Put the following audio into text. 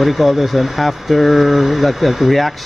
What do you call this? An after, like reaction.